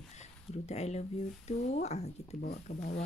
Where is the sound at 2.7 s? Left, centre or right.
Left.